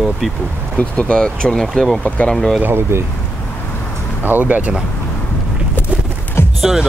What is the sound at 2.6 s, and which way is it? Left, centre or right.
Speech, right.